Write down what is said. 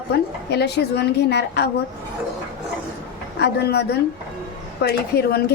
आपण याला शिजवून घेणार आहोत. अधूनमधून पळी फिरवून.